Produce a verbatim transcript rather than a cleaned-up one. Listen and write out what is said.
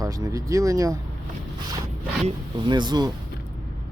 Багажне відділення. І внизу.